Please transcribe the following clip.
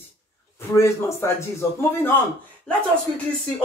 Praise Master Jesus. Moving on, let us quickly see.